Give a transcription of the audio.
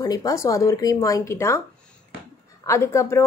கண்டிப்பாக. ஸோ அது ஒரு க்ரீம் வாங்கிக்கிட்டான். அதுக்கப்புறம்.